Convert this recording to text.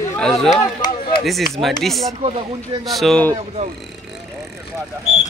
As well. This is Madisi. So.